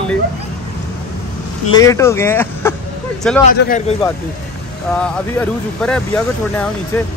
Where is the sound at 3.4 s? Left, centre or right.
Left.